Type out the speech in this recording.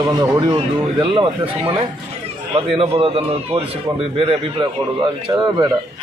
ಬಂದು ಹೊಡೆಯುವುದು ಇದೆಲ್ಲ ಮತ್ತೆ ಸುಮ್ಮನೆ ಮತ್ತೆ ಇನ್ನೊಬ್ಬರು ಅದನ್ನು ತೋರಿಸಿಕೊಂಡು ಬೇರೆ ಅಭಿಪ್ರಾಯ ಕೊಡೋದು, ಆ ವಿಚಾರವೇ ಬೇಡ.